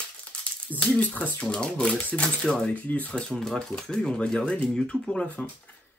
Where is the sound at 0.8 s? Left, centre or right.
Left.